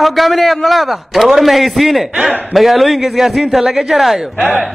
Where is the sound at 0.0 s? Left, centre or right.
Centre.